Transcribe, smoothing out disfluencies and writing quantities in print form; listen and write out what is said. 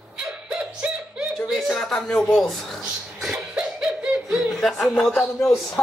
Deixa eu ver se ela tá no meu bolso. Se não, tá no meu saco.